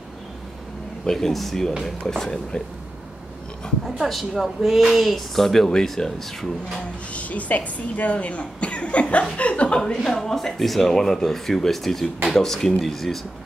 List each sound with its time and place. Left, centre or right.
1.0 s speech: centre
3.8 s speech: centre
7.1 s speech: left
10.0 s speech: centre